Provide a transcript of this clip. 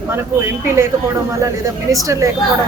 మనకు ఎంపీ లేకపోవడం వల్ల లేదా మినిస్టర్ లేకపోవడం.